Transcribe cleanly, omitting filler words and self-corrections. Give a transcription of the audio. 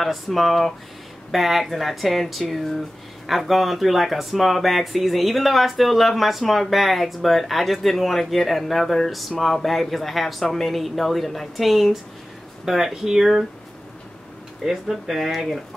Of small bags, and I've gone through like a small bag season, even though I still love my small bags, but I just didn't want to get another small bag because I have so many Nolita 19s. But here is the bag and